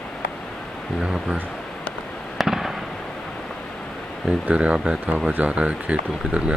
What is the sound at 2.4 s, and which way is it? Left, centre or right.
Fireworks, centre.